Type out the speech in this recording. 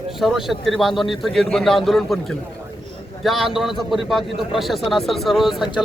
सर्व शेतकरी बांधवांनी इथं गेटबंद आंदोलन पण केलं. त्या आंदोलनाचा परिपाक इथं प्रशासन असेल, सर्व संचालक.